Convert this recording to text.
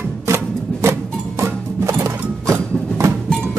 (no speech)